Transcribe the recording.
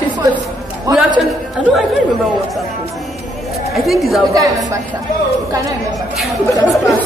We actually, I can't remember what happened. I think it's about. You can't remember. You cannot remember.